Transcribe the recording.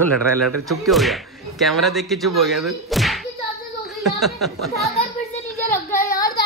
लड़ रहा है, लड़ रहा है, चुप क्यों हो गया? कैमरा देख के चुप हो गया तू। आपके चार्जेस हो गए यहाँ पे, उठाकर फिर से नीचे रख गए यार।